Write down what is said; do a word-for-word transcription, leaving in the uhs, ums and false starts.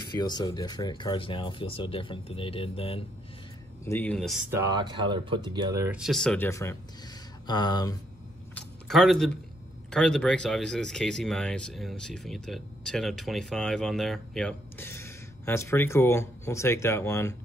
Feel so different. Cards now feel so different than they did then. Even the stock, how they're put together, it's just so different. Um, card of the card of the breaks, obviously, is Casey Mize. And let's see if we can get that ten of twenty-five on there. Yep. That's pretty cool. We'll take that one.